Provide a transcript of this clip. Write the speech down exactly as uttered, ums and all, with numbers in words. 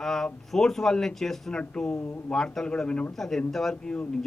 Force వల్లనే చేస్తున్నట్టు వార్తలు కూడా వినబడితే అది ఎంతవరకు నిజం?